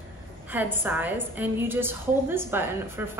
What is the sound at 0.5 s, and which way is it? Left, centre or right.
A woman's voice, centre.